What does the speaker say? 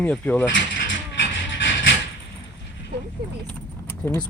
Yapıyorlar. Kum temiz. Temiz.